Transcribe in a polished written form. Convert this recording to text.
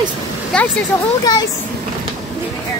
Guys, there's a hole, guys.